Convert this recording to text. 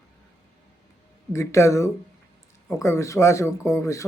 గిట్టదు. ఒక విశ్వాసి ఇంకో విశ్వాసి.